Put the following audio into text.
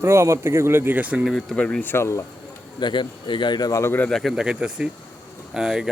আপনারাও আমার থেকে এগুলো দেখে শুনে নিতে পারবেন ইনশাআল্লাহ। দেখেন এই গাড়িটা ভালো করে দেখেন, দেখাইতেছি। এই।